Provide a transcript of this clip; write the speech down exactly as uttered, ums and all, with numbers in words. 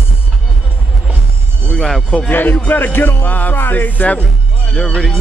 We gonna have Cold Blooded. And you better get on Friday Five, six, seven. You already